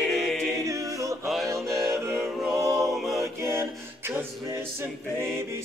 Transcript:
I'll never roam again, 'cause listen, baby.